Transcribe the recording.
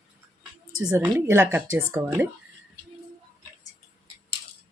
చూసారండి, ఇలా కట్ చేసుకోవాలి.